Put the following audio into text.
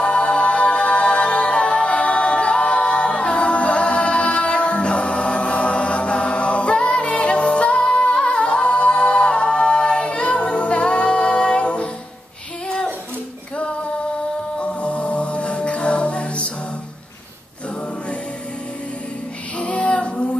Ready to fly, you and I. Here we go. All the colors of the rainbow. Here.